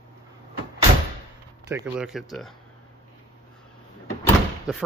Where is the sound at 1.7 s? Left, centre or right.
Centre.